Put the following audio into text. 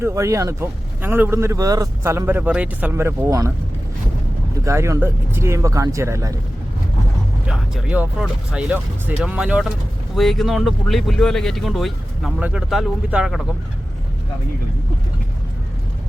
ഒരു വഴിയാണിപ്പം. ഞങ്ങൾ ഇവിടുന്ന് ഒരു വേറെ സ്ഥലം വരെ, വെറൈറ്റി സ്ഥലം വരെ പോവാണ്. ഒരു കാര്യമുണ്ട്, ഇച്ചിരി കഴിയുമ്പോൾ കാണിച്ചു തരാം എല്ലാവരും. ചെറിയ off road silo സ്ഥിരം മനോട്ടം ഉപയോഗിക്കുന്നതുകൊണ്ട് പുള്ളി പുല്ല് പോലെ കയറ്റിക്കൊണ്ട് പോയി. നമ്മളൊക്കെ എടുത്താൽ ഊമ്പി താഴെ കിടക്കും. കറങ്ങി കളിക്കും.